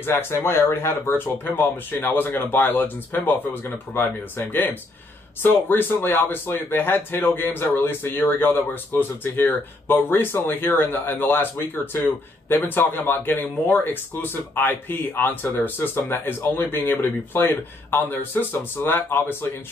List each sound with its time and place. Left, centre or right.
0.0 s speech: left